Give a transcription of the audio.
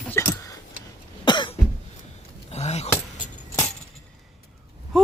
아이고.